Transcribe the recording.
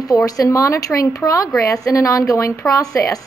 Force in monitoring progress in an ongoing process.